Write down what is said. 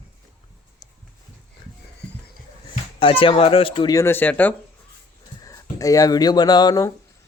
આ છે અમારો સ્ટુડિયોનો સેટઅપ. અહીંયા વિડીયો બનાવવાનો.